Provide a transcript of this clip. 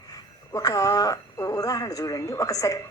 ఒక ఉదాహరణ చూడండి. ఒక.